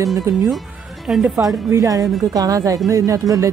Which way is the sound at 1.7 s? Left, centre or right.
Right.